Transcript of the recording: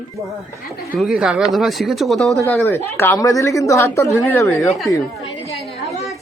তুমি কি কাঁকড়া ধরা শিখেছো কোথাও থেকে আগে? কামড়ে দিলে কিন্তু হাত টাত ভেঙে যাবে রক্তিম।